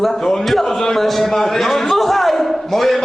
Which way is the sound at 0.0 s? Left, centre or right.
Centre.